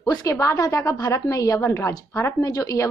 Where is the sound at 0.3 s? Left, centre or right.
Left.